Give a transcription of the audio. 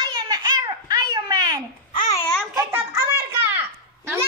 I am Iron Man. I am Captain America.